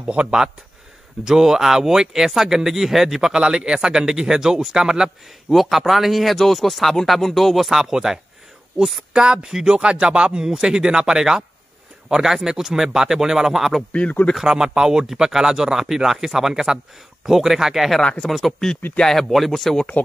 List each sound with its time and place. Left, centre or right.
0.0 s speech: right
1.2 s speech: centre
5.5 s speech: centre
7.8 s speech: centre
9.2 s speech: centre